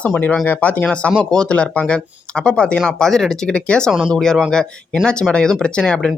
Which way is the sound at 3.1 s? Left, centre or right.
Centre.